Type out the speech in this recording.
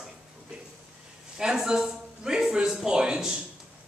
Okay. And the reference point.